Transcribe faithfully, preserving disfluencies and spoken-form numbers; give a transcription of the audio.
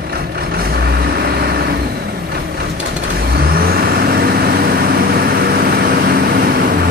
(no speech)